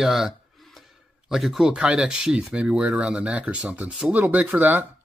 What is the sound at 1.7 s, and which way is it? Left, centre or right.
Speech, right.